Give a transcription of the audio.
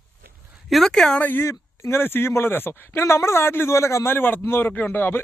ഇതൊക്കെയാണ് ഈ ഇങ്ങനെ ചെയ്യുമ്പോൾ രസം. പിന്നെ നമ്മുടെ നാട്ടിൽ ഇതുപോലെ കന്നാലി വളർത്തുന്നവരൊക്കെ ഉണ്ട്.